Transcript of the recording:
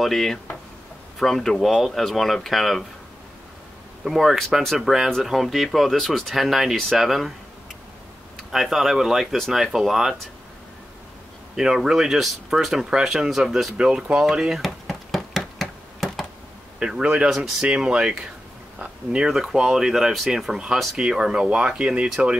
From DeWalt as one of kind of the more expensive brands at Home Depot. This was $10.97. I thought I would like this knife a lot. You know, really just first impressions of this build quality. It really doesn't seem like near the quality that I've seen from Husky or Milwaukee in the utility